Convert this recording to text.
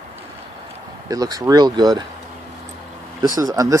It looks real good. This is on this